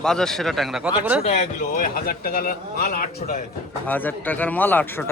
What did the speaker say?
বাজার সেরা ট্যাংরা কত করে? 800 টাকা কিলো, ওই 1000 টাকা মাল 800 টাকা কিলো। 1000 টাকার মাল 800।